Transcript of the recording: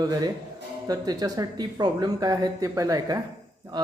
वगैरे. तर त्याच्यासाठी प्रॉब्लेम काय आहेत ते पहिला ऐका.